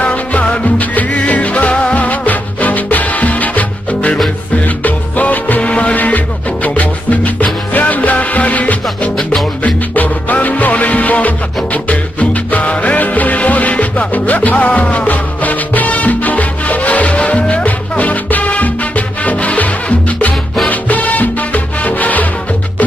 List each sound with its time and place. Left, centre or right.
0.0 s music: left